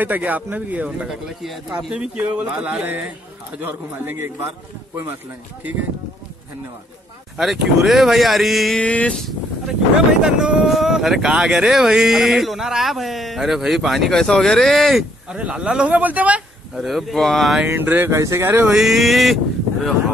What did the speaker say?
तक आपने भी किया। टकला किया है। आपने भी किया बोले। बाल आ रहे हैं आज और घुमा लेंगे एक बार, कोई मसला नहीं, ठीक है, धन्यवाद। अरे क्यों रे भाई हरीश? अरे क्यों रे भाई तन्नू? अरे कहाँ गया रे भाई? लोणार आया भाई। अरे भाई पानी कैसा हो गया रे? अरे लाल लाल हो गया बोलते भाई। अरे बाइंड रे कैसे क्या रे भाई? अरे।